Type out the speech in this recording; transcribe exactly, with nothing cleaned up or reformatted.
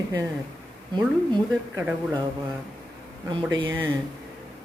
விநாயகர் முழு முதற் கடவுளாவார். நம்முடைய.